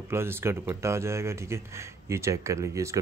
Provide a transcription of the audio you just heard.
Plus इसका दुपट्टा आ जाएगा, ठीक है। ये चेक कर लीजिए इसका।